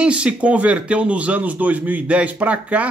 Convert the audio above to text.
Quem se converteu nos anos 2010 para cá